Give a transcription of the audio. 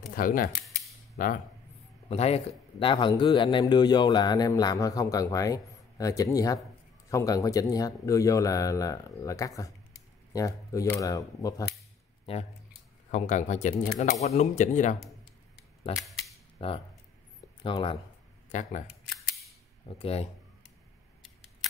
Thử nè. Đó, mình thấy đa phần cứ anh em đưa vô là anh em làm thôi, không cần phải chỉnh gì hết, không cần phải chỉnh gì hết, đưa vô là cắt thôi nha, đưa vô là bóp thôi nha, không cần phải chỉnh gì hết, nó đâu có núm chỉnh gì đâu. Đây, đó, ngon lành, cắt nè, ok.